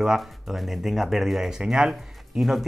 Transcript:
Donde tenga pérdida de señal y no.